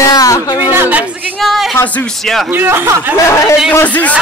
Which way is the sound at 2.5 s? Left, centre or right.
Right.